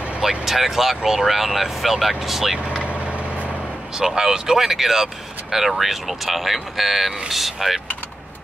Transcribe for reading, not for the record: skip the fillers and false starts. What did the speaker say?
Like 10 o'clock rolled around and I fell back to sleep. So I was going to get up at a reasonable time, and I